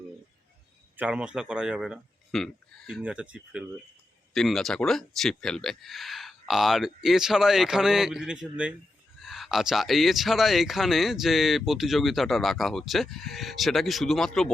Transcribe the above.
চার মশলা করা যাবে না। তিন গাছা ছিপ ফেলবে। তিন গাছা করে ছিপ ফেলবে। আর এছাড়া এখানে কোনো বিধিনিষেধ নেই। আচ্ছা, এছাড়া এখানে যে প্রতিযোগিতাটা রাখা হচ্ছে সেটা কি শুধুমাত্র